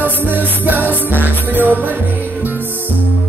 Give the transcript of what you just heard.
Misspells, makes me on my knees.